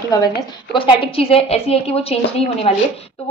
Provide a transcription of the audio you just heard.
Awareness, because static चीज़ें ऐसी है कि वो चेंज नहीं होने वाली है, तो।